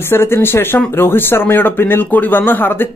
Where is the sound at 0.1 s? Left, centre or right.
Left.